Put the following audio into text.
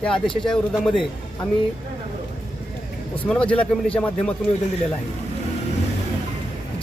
त्या आदेशाच्या विरोधामध्ये आम्ही उस्मानाबाद जिल्हा कमिटीच्या माध्यमातून निवेदन दिलेलं आहे.